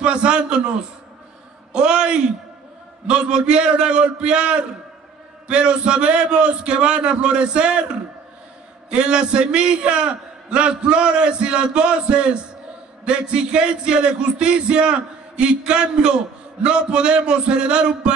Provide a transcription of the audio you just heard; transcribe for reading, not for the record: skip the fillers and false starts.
Pasándonos. Hoy nos volvieron a golpear, pero sabemos que van a florecer en la semilla las flores y las voces de exigencia de justicia y cambio. No podemos heredar un país.